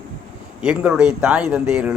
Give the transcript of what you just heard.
எங்களுடைய தாய் தந்தையர்களுக்கு.